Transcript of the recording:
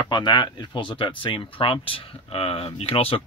On that, it pulls up that same prompt. You can also